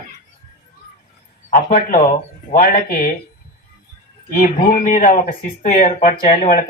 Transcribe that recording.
అప్పట్లో వాళ్ళకి ఈ భూమి మీద ఒక శిస్తు ఏర్పాటు చేయాలి, వాళ్ళకి.